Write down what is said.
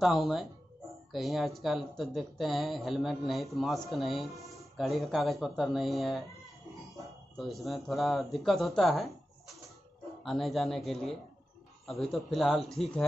हूँ मैं। कहीं आजकल तो देखते हैं हेलमेट नहीं तो मास्क नहीं, गाड़ी का कागज़ पत्तर नहीं है, तो इसमें थोड़ा दिक्कत होता है आने जाने के लिए। अभी तो फ़िलहाल ठीक है।